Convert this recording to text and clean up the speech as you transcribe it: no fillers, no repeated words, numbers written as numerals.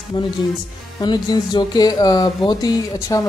Manu jeans जो कि बहुत ही अच्छा।